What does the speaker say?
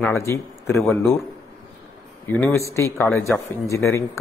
Technology, Tiruvallur, University College of Engineering,